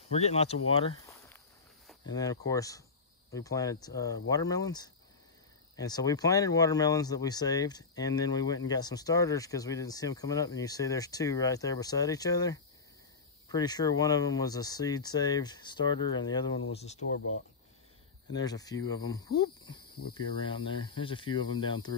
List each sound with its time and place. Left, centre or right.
0.1 s speech: centre
0.7 s a sound: centre
2.0 s speech: centre
18.3 s speech: centre